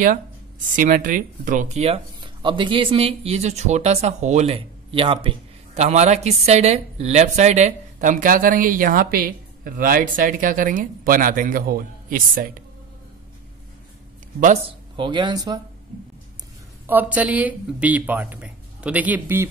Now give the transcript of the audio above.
किया, symmetry draw किया। अब देखिए इसमें ये जो छोटा सा होल है यहाँ पे, तो हमारा किस साइड है, लेफ्ट साइड है, तो हम क्या करेंगे यहाँ पे राइट साइड क्या करेंगे, बना देंगे होल इस साइड। बस हो गया आंसर। अब चलिए बी पार्ट में, तो देखिए बी।